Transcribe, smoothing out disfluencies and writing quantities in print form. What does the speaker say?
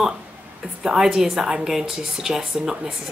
The ideas that I'm going to suggest are not necessarily